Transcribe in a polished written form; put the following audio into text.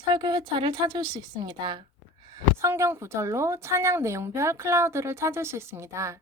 설교 회차를 찾을 수 있습니다. 성경 구절로 찬양 내용별 클라우드를 찾을 수 있습니다.